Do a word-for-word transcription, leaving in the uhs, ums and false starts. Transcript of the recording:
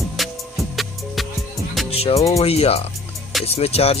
चलो भैया, इसमें चार्ज।